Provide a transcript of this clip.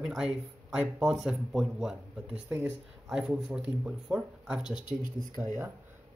I mean iPod 7.1, but this thing is iPhone 14.4. I've just changed this guy, yeah.